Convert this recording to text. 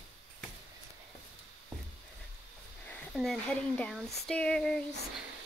And then heading downstairs.